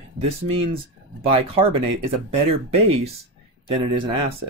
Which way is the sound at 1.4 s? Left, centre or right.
Centre.